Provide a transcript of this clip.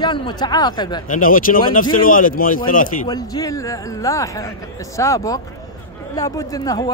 متعاقبه، لأنه هو كانوا نفس الوالد مواليد 30، والجيل اللاحق السابق لابد انه هو.